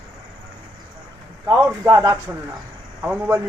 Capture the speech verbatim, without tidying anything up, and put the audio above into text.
কারোর গা ডাক শোনে না। আমার মোবাইল।